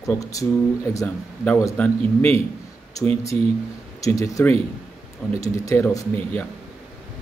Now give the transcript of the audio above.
Krok 2 exam that was done in May 2023, on the 23rd of May. Yeah.